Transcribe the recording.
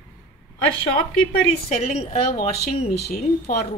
A shopkeeper is selling a washing machine for